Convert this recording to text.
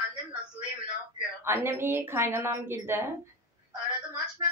Annem nasıl, iyi mi, ne yapıyor? Annem iyi, kaynanam gilde. Aradım açmıyor.